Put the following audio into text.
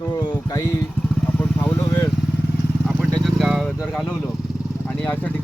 तो काही आपण फावलो वेळ आपण त्याच्यात जर घालवलो आणि अशा ठिकाणी.